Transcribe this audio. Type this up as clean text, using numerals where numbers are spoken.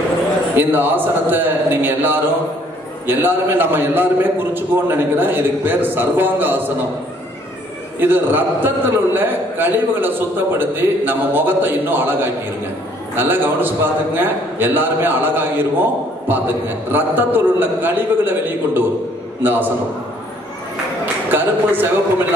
இந்த ஆசனத்தை நீங்க எல்லாருமே நம்ம எல்லாருமே குறிச்சுக்கோன்னு நினைக்கிறேன். இதுக்கு பேர் சர்வாங்க ஆசனம். இது ரத்தத்தில் உள்ள கழிவுகளை சுத்தப்படுத்தி நம்ம முகத்தை இன்னும் அழகாக்கிருங்க. நல்லா கவனிச்சு பார்த்துக்குங்க, எல்லாருமே அழகாகிருவோம் பார்த்துக்குங்க. ரத்தத்தில் உள்ள கழிவுகளை வெளியே கொண்டு வரும் இந்த ஆசனம். கருப்பு சிவப்பும்.